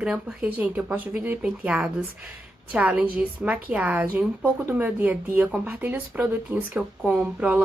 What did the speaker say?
Porque, gente, eu posto vídeo de penteados, challenges, maquiagem, um pouco do meu dia a dia, compartilho os produtinhos que eu compro ao